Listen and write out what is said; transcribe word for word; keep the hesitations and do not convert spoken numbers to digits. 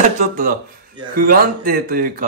ちょっと不安定というか。